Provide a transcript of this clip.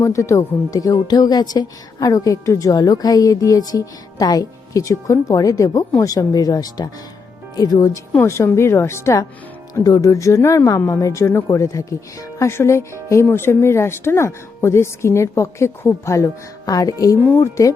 মধ্যে তো ঘুম থেকে উঠেও গেছে, আর ওকে একটু জলও খাইয়ে দিয়েছি। তাই কিছুক্ষণ পরে দেব মৌসম্বির রসটা। রোজই মৌসম্বির রসটা ডোডোর জন্য আর মাম্মামের জন্য করে থাকি। আসলে এই মৌসম্বির রসটা না ওদের স্কিনের পক্ষে খুব ভালো। আর এই মুহূর্তে।